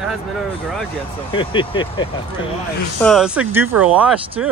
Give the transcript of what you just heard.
It hasn't been out of the garage yet, so. Yeah. This thing due for a wash too.